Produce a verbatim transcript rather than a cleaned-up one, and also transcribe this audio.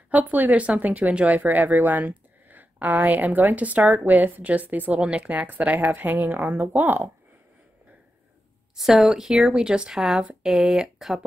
Hopefully there's something to enjoy for everyone. I am going to start with just these little knickknacks that I have hanging on the wall. So here we just have a couple